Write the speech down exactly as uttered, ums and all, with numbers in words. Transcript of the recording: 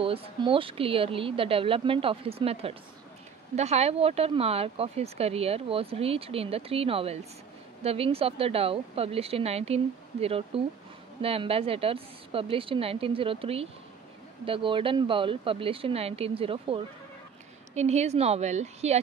Most clearly the development of his methods. The high water mark of his career was reached in the three novels, The Wings of the Dove, published in nineteen oh two, The Ambassadors, published in nineteen oh three, The Golden Bough, published in nineteen oh four. In his novel, he